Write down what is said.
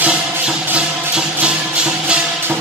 (no speech)